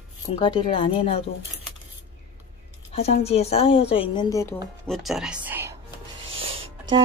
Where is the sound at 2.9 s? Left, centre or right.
Centre.